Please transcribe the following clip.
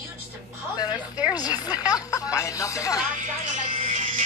Those stairs just now. I had nothing.